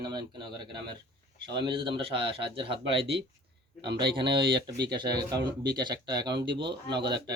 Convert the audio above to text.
মানিকনগর গ্রামের সবাই মিলে যদি আমরা সাহায্যের হাত বাড়াই দিই, আমরা এখানে ওই একটা বিকাশ একটা অ্যাকাউন্ট দিব, নগদ একটা।